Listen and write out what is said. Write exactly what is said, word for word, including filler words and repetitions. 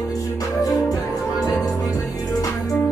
It's your best. My niggas, we lay you to rest.